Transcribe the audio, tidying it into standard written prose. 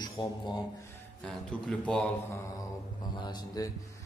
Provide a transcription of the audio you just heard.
Hammom, to'kli pol, mana shunday.